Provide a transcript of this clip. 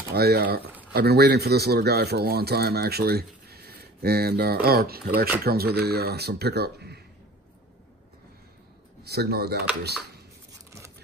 I've been waiting for this little guy for a long time, actually. And oh, it actually comes with some pickup signal adapters.